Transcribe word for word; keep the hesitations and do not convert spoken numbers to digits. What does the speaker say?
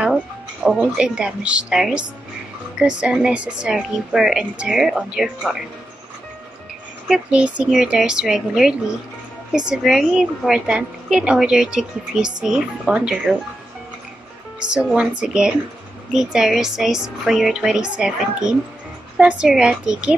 Out old and damaged tires cause unnecessary wear and tear on your car. Replacing your tires regularly is very important in order to keep you safe on the road. So once again, the tire size for your twenty seventeen Maserati.